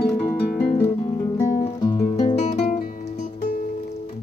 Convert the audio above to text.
(no speech)